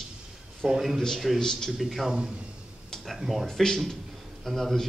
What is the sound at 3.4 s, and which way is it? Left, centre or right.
A man's voice, centre.